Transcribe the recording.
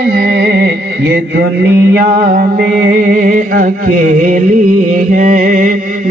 हैं, ये दुनिया में अकेली है।